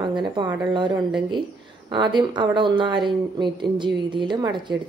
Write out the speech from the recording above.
അങ്ങനെ പാടുള്ളവരുണ്ടെങ്കിൽ ആദ്യം അവിടെ ഒന്ന് 1/2 ഇഞ്ച് വീതിയിൽ മടക്കി.